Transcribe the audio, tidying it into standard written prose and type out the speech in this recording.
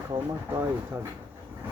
Kalmak daha iyi tabii.